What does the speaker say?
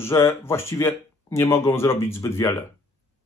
Że właściwie nie mogą zrobić zbyt wiele.